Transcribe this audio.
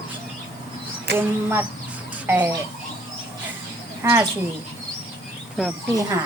เอ็มมัก54 ครับ 45